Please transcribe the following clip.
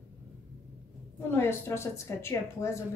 Ono jest troszeczkę ciepłe, żeby